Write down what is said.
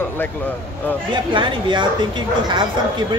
Like We are planning, we are thinking to have some kibble.